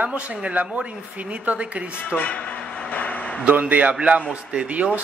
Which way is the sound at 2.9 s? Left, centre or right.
Left.